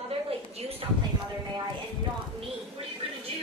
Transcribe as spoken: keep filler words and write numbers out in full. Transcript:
Mother let you stop playing Mother May I and not me. What are you gonna do?